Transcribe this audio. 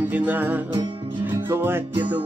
Комбинат. Хватит.